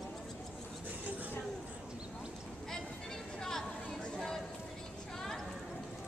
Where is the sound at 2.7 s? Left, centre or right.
Centre.